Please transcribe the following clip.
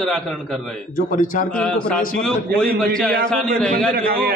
निराकरण कर रहे हैं। जो परीक्षार्थी साथियों, कोई बच्चा ऐसा नहीं रहेगा जो।